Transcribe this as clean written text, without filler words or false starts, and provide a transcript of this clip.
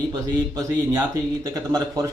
પછી ત્યાંથી તો કે તમારે ફોરેસ્ટ.